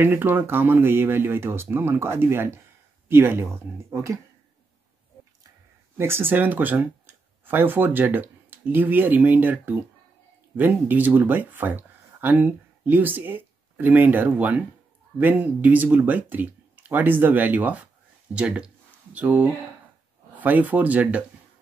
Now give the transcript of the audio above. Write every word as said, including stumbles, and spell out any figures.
రెండిట్లోనే కామన్గా ఏ వాల్యూ అయితే వస్తుందో మనకు అది value P value అవుతుంది. Okay, next seventh question, five four Z leave a remainder two when divisible by five and leaves a remainder one when divisible by three. What is the value of Z? So five four Z.